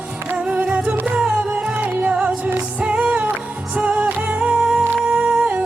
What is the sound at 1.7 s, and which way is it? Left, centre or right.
Music, right.